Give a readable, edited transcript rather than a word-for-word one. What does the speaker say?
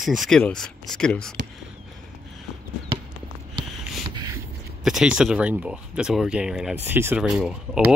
Skittles. Skittles. The taste of the rainbow. That's what we're getting right now. The taste of the rainbow. Oh.